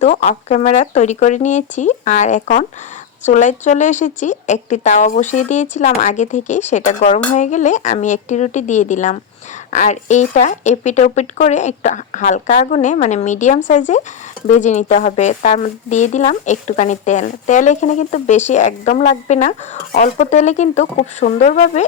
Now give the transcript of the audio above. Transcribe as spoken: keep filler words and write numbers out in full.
তো of camera তৈরি করে নিয়েছি। আর এখন চুলায় চলে এসেছি। একটি তাওয়া বসিয়ে দিয়েছিলাম আগে থেকেই, সেটা গরম হয়ে গেলে আমি একটি রুটি দিয়ে দিলাম। আর এইটা এপিট ওপিট করে একটু হালকা আগুনে, মানে মিডিয়াম সাইজে ভেজে নিতে হবে। তার মধ্যে দিয়ে দিলাম একটুখানি তেল। তেল এখানে কিন্তু বেশি একদম লাগবে না, অল্প তেলে কিন্তু খুব সুন্দরভাবে।